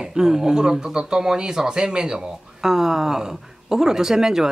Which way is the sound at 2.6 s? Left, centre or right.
Centre.